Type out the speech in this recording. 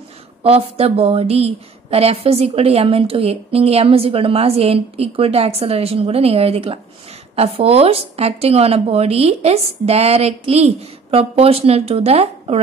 Of the body, where F is equal to m into a. நீங்கள் m is equal to mass, a equal to acceleration கூட நீங்கள் எழுதிக்கலாம். A force acting on a body is directly proportional to the